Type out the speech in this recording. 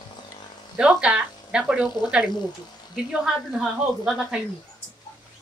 Ndoka ndakorire gũkũ gũtarĩ mũndũ, ngĩthiĩ o handũ na haha ũguo gathaka-inĩ.